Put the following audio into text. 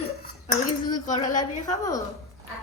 আমি কি শুধু করলা দিয়ে খাবো?